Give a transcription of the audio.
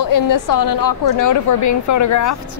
End this on an awkward note if we're being photographed.